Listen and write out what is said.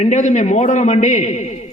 రెండోది మేము మోడలమండి.